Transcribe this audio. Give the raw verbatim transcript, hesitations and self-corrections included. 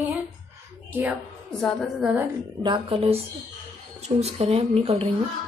है कि आप ज़्यादा से ज़्यादा dark colours choose करें अपनी कलरिंग में।